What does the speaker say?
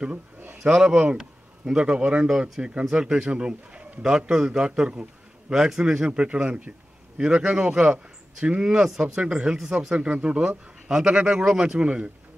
చాలా బాగుంది. ముందట వరండా వచ్చి consultation room, డాక్టర్కు వ్యాక్సినేషన్ పెట్టడానికి ఈ రకంగా ఒక చిన్న sub centre, health sub centre ఎంత ఉంటుందో అంతకంటే కూడా మంచిగా ఉన్నది.